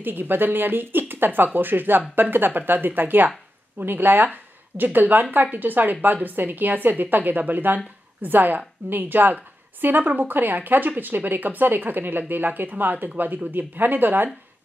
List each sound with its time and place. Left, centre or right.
0.0 s a woman's voice: right